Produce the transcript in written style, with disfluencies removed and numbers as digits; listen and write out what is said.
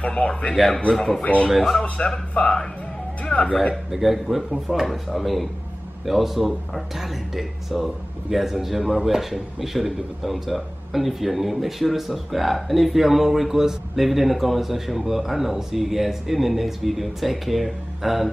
For more They got great performance. 107.5. They got great performance. I mean, they also are talented. So if you guys enjoyed my reaction, make sure to give a thumbs up. And if you're new, make sure to subscribe. And if you have more requests, leave it in the comment section below. And I will see you guys in the next video. Take care and